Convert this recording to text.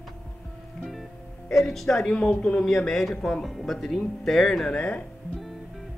Ele te daria uma autonomia média com a bateria interna, né?